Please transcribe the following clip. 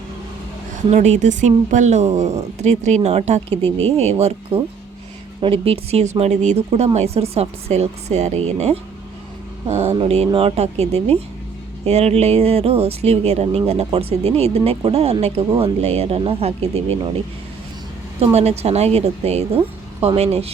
ನೋಡಿ, ಇದು simple 3-3 not ಹಾಕಿದ್ದೀವಿ ವರ್ಕು. ನೋಡಿ, ಬೀಡ್ಸ್ ಯೂಸ್ ಮಾಡಿದ್ದೀವಿ. ಇದು ಕೂಡ ಮೈಸೂರು ಸಾಫ್ಟ್ ಸಿಲ್ಕ್ ಸ್ಯಾರಿನೇ. ನೋಡಿ, ನಾಟ್ ಹಾಕಿದ್ದೀವಿ. ಎರಡು ಲೇಯರು ಸ್ಲೀವ್ಗೆ ರನ್ನಿಂಗನ್ನು ಕೊಡಿಸಿದ್ದೀನಿ. ಇದನ್ನೇ ಕೂಡ ನೆಕ್ಕಿಗೂ ಒಂದು ಲೇಯರನ್ನು ಹಾಕಿದ್ದೀವಿ. ನೋಡಿ, ತುಂಬಾ ಚೆನ್ನಾಗಿರುತ್ತೆ ಇದು ಕಾಂಬಿನೇಷನ್.